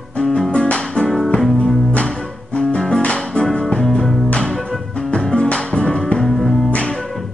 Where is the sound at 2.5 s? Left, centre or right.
Left.